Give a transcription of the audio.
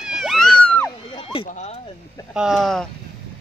Ah.